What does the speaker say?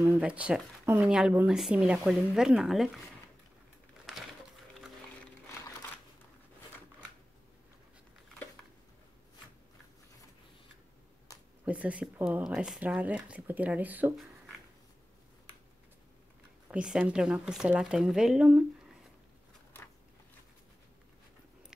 Invece un mini album simile a quello invernale. Questo si può estrarre, si può tirare su. Qui sempre una costellata in vellum.